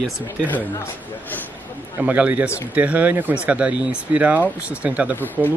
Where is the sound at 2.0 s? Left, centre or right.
Centre.